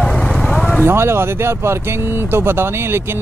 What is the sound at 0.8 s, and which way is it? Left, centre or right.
Speech, right.